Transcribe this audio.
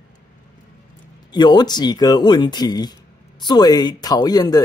有几个问题，最讨厌的。